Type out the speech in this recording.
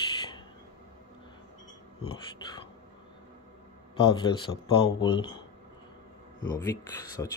Nu știu. Pavel sau Paul Novic sau.